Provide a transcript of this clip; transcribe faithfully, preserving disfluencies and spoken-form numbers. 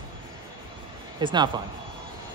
It's not fun.